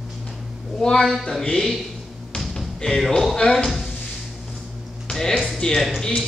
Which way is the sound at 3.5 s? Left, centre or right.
Centre.